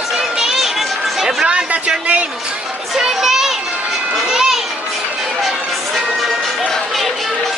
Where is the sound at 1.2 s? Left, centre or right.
Centre.